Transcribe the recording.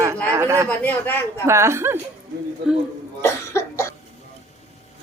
หลายมันเลยบ่แนวทางจ้ะ ค่ะ